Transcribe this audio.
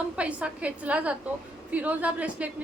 पैसा खेचला जातो. फिरोजा ब्रेसलेटने.